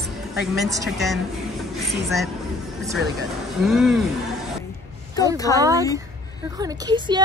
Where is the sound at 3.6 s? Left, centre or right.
Centre.